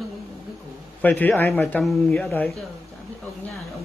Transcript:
Vậy thì ai mà chăm Nghĩa đây? Chờ chả biết ông nhà ông.